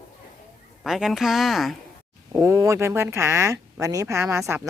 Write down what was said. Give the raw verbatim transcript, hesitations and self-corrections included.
ไปกันค่ะ โอ้ยเพื่อนๆค่ะ วันนี้พามาสับ